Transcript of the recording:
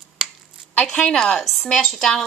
I kind of smash it down a